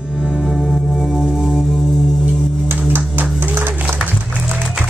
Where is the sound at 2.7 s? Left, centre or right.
Right.